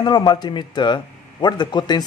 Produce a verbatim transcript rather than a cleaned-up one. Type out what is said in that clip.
Analog multimeter, what are the good things?